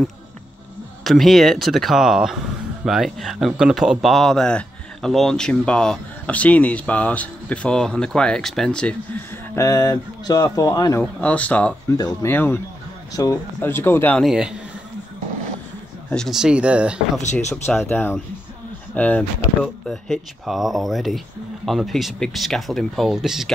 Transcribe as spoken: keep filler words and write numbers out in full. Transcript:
From here to the car, right, I'm gonna put a bar there, a launching bar. I've seen these bars before and they're quite expensive. Um, so I thought, I know, I'll start and build my own. So as you go down here, as you can see there, obviously it's upside down. Um, I built the hitch part already on a piece of big scaffolding pole. This is